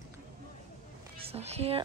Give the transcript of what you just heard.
So here